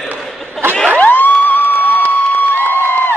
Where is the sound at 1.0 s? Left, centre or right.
Left.